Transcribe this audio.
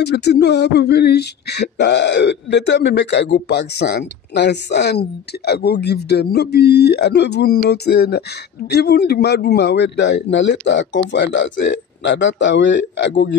Everything no happen finish. Na they tell me make I go pack sand. Na sand I go give them. No be I no even know say na, even the mad woman wey die. Na later I come find out say na that time wey I go give.